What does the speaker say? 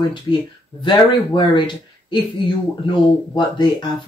Going to be very worried if you know what they have.